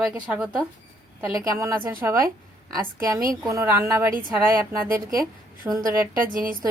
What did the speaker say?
সবাইকে স্বাগত। তাহলে কেমন আছেন সবাই? আজকে আমি কোনো রান্নাবাড়ি ছাড়াই আপনাদেরকে সুন্দর একটা জিনিস।